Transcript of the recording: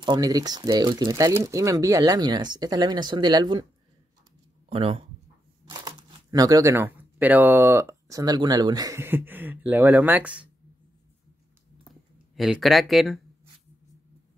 Omnitrix de Ultimate Alien y me envía láminas. Estas láminas son del álbum, ¿o no? No, creo que no. Pero son de algún álbum. El abuelo Max. El Kraken.